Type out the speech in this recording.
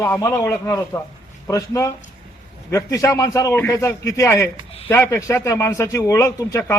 आम्हाला ओळखणार होता. प्रश्न व्यक्तिशः माणसाला ओळखायचा किती आहे, त्यापेक्षा त्या माणसाची ओळख तुमच्या काम.